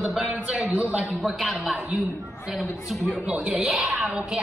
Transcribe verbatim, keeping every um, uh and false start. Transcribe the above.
The burn, sir? You look like you work out a lot. You standing with the superhero pose. Yeah, yeah, okay.